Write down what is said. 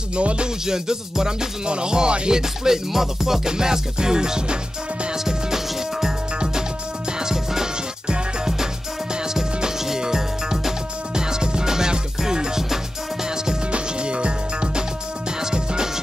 Is no illusion. This is what I'm using on a hard hit, splitting motherfucking mass confusion. Mass confusion. Mass confusion. Mass confusion. Yeah. Mass confusion. Mass confusion. Mass confusion. Yeah. Mass confusion.